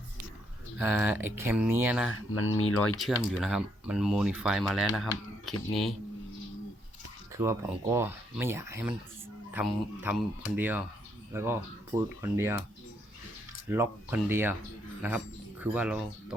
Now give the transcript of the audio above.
ไอ้ cam นี้นะ มันมีรอยเชื่อมอยู่นะครับ มัน modify มาแล้วนะครับ คลิปนี้ คือว่าผมก็ไม่อยากให้มันทำคนเดียว แล้วก็พูดคนเดียว ล็อกคนเดียวนะครับ คือว่าเราต้อง